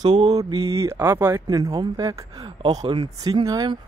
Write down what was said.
So die Arbeiten in Homberg, auch im Ziegenheim.